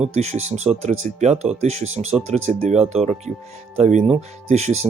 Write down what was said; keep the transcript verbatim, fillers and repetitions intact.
тисяча сімсот тридцять п'ятого — тисяча сімсот тридцять дев'ятого років та війну тисяча.